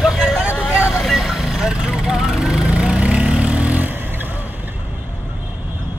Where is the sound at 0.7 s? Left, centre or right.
Left.